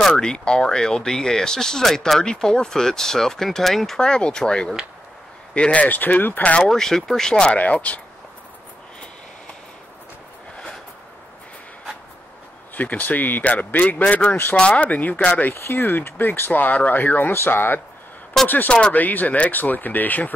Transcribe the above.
30 RLDS. This is a 34-foot self-contained travel trailer. It has two power super slide outs. So you can see you got a big bedroom slide and you've got a huge big slide right here on the side. Folks, this RV is in excellent condition.